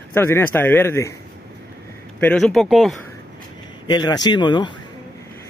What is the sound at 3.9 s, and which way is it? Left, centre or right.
Speech, centre.